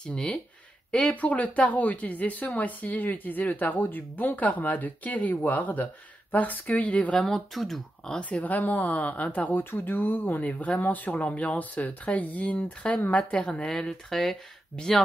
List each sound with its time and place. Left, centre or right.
0.0 s speech: left
7.2 s speech: centre
8.2 s speech: left
13.7 s speech: centre